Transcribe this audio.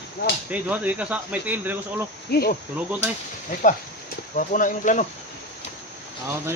Hey, duha ka sa may tail dire ko sa ulo. Oh. Tunugon tayo. Ay pa. Wapo na imong plano. Ah, tayo.